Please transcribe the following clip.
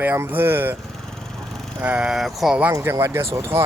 อำเภอ ค้อวังจังหวัดยโสธร